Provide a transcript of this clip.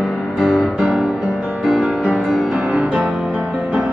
(no speech)